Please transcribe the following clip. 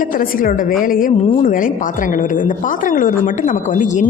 இல்லத்தரசிகளோட வேலையே 3 வேளையும் பாத்திரம் கழுவுறது. இந்த பாத்திரம் கழுவுறது மட்டும் நமக்கு வந்து